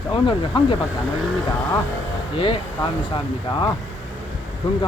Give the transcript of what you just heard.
자, 오늘은 한 개밖에 안 올립니다. 예, 감사합니다. 건강.